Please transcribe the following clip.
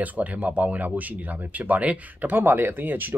Squad ထဲမှာပါဝင်လာဖို့ရှိနေတာပဲဖြစ်ပါတယ်။တစ်ဖက်မှာလည်းအသင်းရဲ့ချီ